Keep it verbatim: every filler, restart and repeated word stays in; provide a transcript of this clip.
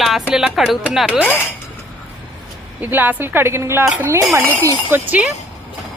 గ్లాసులు ఇలా కడుగుతున్నారు. ఈ గ్లాసులు, కడిగిన గ్లాసుల్ని మళ్ళీ తీసుకొచ్చి.